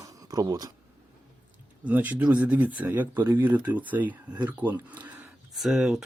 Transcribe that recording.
Пробувати. Значить, друзі, дивіться, як перевірити оцей геркон. Це от.